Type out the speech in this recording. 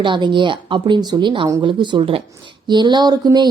விடாதீங்க அப்படின்னு சொல்லி நான் உங்களுக்கு சொல்கிறேன். எல்லோருக்குமே.